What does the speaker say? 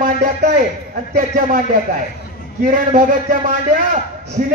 मांड्या काय आणि त्याच्या मांड्या काय? किरण भगतच्या मांड्या.